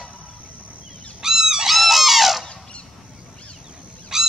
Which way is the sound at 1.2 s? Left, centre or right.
Centre.